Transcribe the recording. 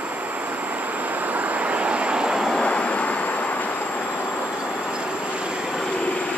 (no speech)